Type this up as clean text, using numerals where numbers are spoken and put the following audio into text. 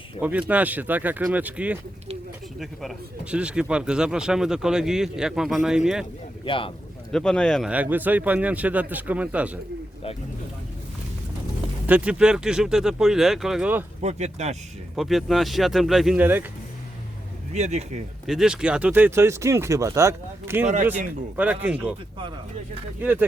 Po 15, tak? A kremeczki? Trzy dychy para. Trzy dyszki parkę. Zapraszamy do kolegi. Jak ma pan na imię? Jan. Do pana Jana. Jakby co i pan Jan się da też komentarze. Tak. Te tiplerki żółte to po ile, kolego? Po 15. Po 15, a ten blajwinerek? Dwie dychy. Dwie dyszki, a tutaj co jest King chyba, tak? King Para Kingów. Para Kingów. Ile te